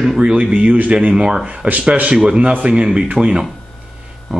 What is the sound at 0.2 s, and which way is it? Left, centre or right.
Speech, right.